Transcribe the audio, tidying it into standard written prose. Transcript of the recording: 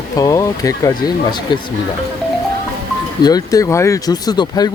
더 게까지 맛있겠습니다. 열대 과일 주스도 팔고.